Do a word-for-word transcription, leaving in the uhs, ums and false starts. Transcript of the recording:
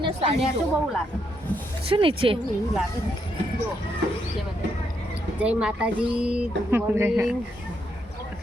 નેચું બહુ લાગે. શું નીચે? એવું લાગે છે. જય માતાજી, ગુડ મોર્નિંગ.